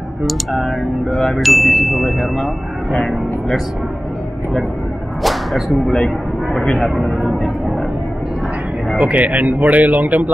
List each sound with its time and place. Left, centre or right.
0.3 s ding: centre
5.2 s whip: centre
5.9 s speech: centre
6.9 s ding: centre
8.9 s speech: right